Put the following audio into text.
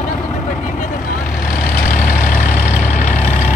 (no speech)